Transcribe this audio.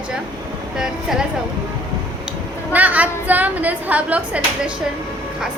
तर चला जाऊ ना. आजचा म्हणजे हा ब्लॉग सेलिब्रेशन खास.